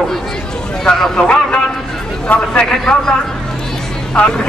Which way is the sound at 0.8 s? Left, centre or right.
Centre.